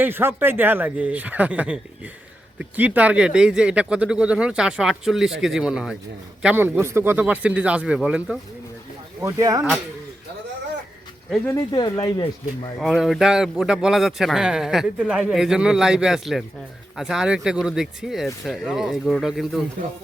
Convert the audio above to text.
এই সবটাই দেখা লাগে। তো কি টার্গেট? এই যে এটা কতটুকু ওজন হলো? 448 কেজি মনে হয়। কেমন গোস্ত কত পার্সেন্টেজ আসবে বলেন তো? ওটা এখন এই জন্যই তো লাইভে আসলাম ভাই। ওটা বলা যাচ্ছে না। হ্যাঁ, ওটাই তো লাইভে। এই জন্য লাইভে আসলেন। আচ্ছা, আরো একটা গরু দেখছি। আচ্ছা, এই গরুটাও কিন্তু।